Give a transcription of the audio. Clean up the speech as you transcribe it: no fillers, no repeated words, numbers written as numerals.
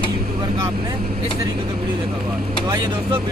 YouTuber का आपने इस तरीके का वीडियो देखा होगा। तो आइए दोस्तों।